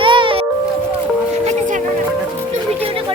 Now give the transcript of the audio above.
ভিডিওটা।